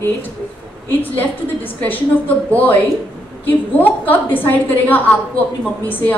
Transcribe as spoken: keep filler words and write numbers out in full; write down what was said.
Date. It's left to the discretion of the boy कि वो कब डिसाइड करेगा आपको अपनी मम्मी से।